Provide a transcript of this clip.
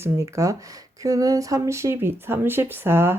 있습니까? Q는 32, 34.